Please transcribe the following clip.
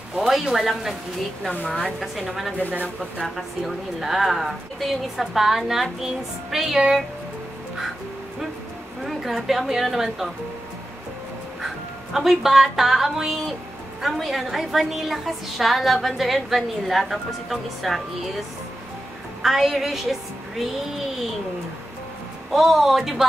Oy, walang nag-leak naman kasi naman ang ganda ng pagkakaseal nila. Ito yung isa pa nating sprayer. Grabe, amoy ano naman to? Amoy bata, amoy ano, ay vanilla kasi siya, lavender and vanilla. Tapos itong isa is Irish Spring. Oh, di ba?